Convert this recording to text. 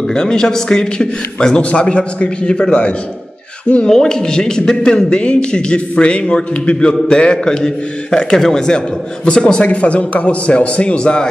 Programa em JavaScript, mas não sabe JavaScript de verdade. Um monte de gente dependente de framework, de biblioteca, quer ver um exemplo? Você consegue fazer um carrossel sem usar